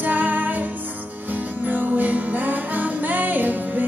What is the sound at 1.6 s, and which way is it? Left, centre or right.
Music, right.